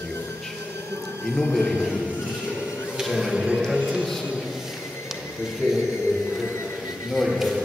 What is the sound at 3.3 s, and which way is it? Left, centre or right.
Speech, centre.